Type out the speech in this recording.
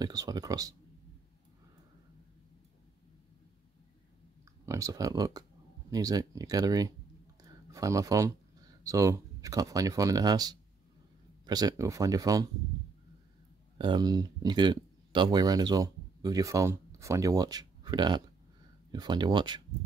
You can swipe across. Microsoft Outlook, music, your gallery, find my phone. So if you can't find your phone in the house, press it, it will find your phone. You can do it the other way around as well. Move your phone, find your watch through the app. You'll find your watch.